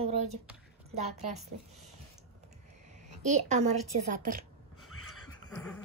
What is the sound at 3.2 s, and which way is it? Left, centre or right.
A woman's voice, right.